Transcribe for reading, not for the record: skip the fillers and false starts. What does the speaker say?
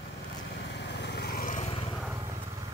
(no speech)